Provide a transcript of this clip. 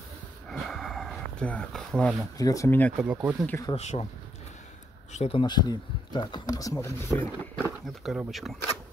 Так, ладно, придется менять подлокотники, хорошо. Что-то нашли. Так, посмотрим теперь эту коробочку.